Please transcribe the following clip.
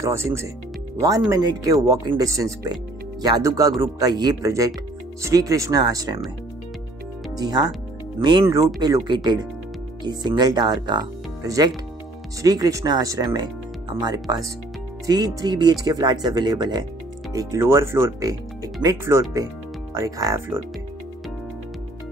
Crossing से 1 minute के walking distance पे यादुका ग्रुप का ये प्रोजेक्ट श्री कृष्णा आश्रम है। जी हाँ, मेन रोड पे लोकेटेड ये सिंगल टावर का प्रोजेक्ट श्री कृष्णा आश्रम में हमारे पास 3 3 BHK flats available है, एक लोअर फ्लोर पे, एक मिड फ्लोर पे और एक हायर फ्लोर पे।